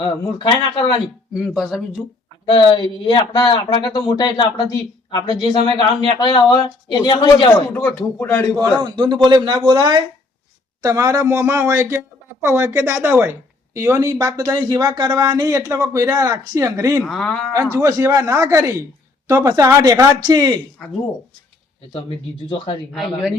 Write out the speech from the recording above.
મૂર્ખાઈ ના કરવાની. પછી બીજું? આપણે એ આપણા કરતા મોટા એટલે આપણાથી આપણે જે સમય કામ નીકળ્યા હોય એ નીકળી ગયા હોય. મોટું કે થૂક ઉડાડી ઉપર. બોલો, ઊંધું ઊંધું બોલે એમ ના બોલાય. તમારા મોંમાં હોય કે બાપા હોય કે દાદા હોય, ઈયોની બાપ દાદાની સેવા કરવાની એટલે કોઈક વેરા રાખશી અંગરીન. અને જુઓ, સેવા ના કરી તો પછી આ ઢેકડા જ છે. આ જુઓ. એ તો અમે કીધું તો ખરી. આ ઈયોની.